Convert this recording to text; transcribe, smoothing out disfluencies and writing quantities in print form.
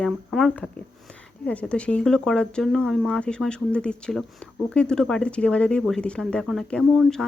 আমারও থাকে, ঠিক আছে। তো সেইগুলো করার জন্য আমি মা সেই সময় সন্ধে দিচ্ছিলো, ওকে দুটো বাটিতে চিড়ে ভাজা দিয়ে বসিয়ে দিয়েছিলাম। দেখো না কেমন।